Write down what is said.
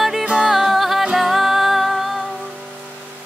River.